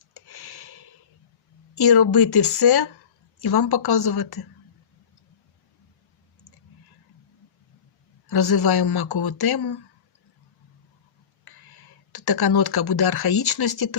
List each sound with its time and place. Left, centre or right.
0.1 s a sound: left
1.7 s speech: left
8.3 s speech: left
11.4 s speech: left